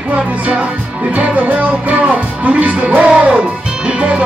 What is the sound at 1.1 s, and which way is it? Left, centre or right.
Music, right.